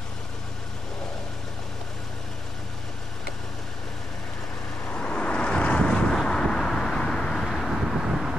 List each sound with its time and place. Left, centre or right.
4.9 s vehicle: left
7.6 s vehicle: centre